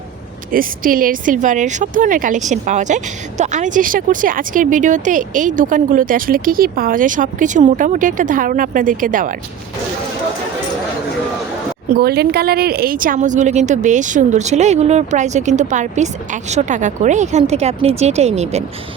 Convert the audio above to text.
স্টিলের, সিলভারের সব ধরনের কালেকশন পাওয়া যায়। তো আমি চেষ্টা করছি আজকের ভিডিওতে এই দোকানগুলোতে আসলে কী কী পাওয়া যায় সব কিছু মোটামুটি একটা ধারণা আপনাদেরকে দেওয়ার। গোল্ডেন কালারের এই চামচগুলো কিন্তু বেশ সুন্দর ছিল। এগুলোর প্রাইসও কিন্তু পার পিস 100 টাকা করে। এখান থেকে আপনি যেটাই নেবেন।